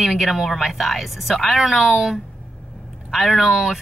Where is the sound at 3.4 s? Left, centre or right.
Centre.